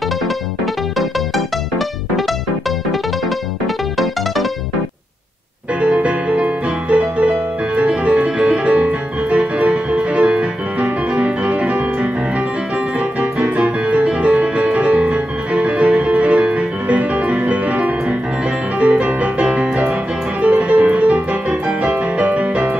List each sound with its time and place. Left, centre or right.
5.8 s music: right
13.8 s music: right